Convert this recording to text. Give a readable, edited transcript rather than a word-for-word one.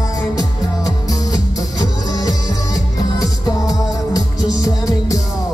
But cool it my style, just let me go.